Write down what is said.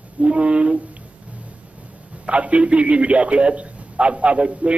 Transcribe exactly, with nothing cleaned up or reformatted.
Who are still busy with their clubs. I've, I've explained.